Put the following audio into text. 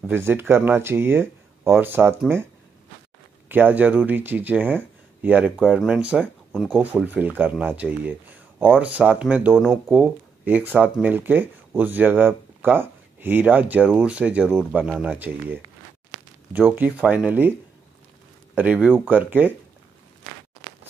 Visit करना चाहिए और साथ में क्या ज़रूरी चीज़ें हैं या रिक्वायरमेंट्स हैं उनको फुलफ़िल करना चाहिए और साथ में दोनों को एक साथ मिलके उस जगह का हीरा ज़रूर से ज़रूर बनाना चाहिए, जो कि फाइनली रिव्यू करके।